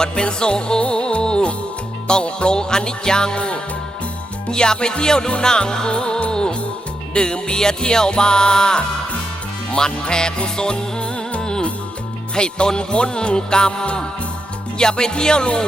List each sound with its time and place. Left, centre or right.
0.0 s music: left